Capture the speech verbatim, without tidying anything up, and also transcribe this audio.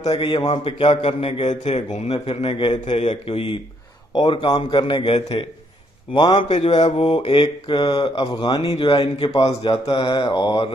है कि ये वहाँ पे क्या करने गए थे, घूमने फिरने गए थे या कोई और काम करने गए थे। वहाँ पे जो है वो एक अफ़गानी जो है इनके पास जाता है और।